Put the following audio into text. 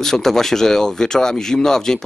Są te właśnie, że wieczorami zimno, a w dzień